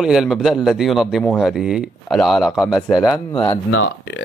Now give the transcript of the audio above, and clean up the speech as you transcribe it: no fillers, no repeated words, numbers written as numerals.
إلى المبدأ الذي ينظم هذه العلاقة. مثلا عندنا.